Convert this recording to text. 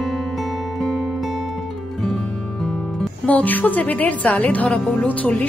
মৎস্যজীবীদের জালে ধরা পড়ল 40।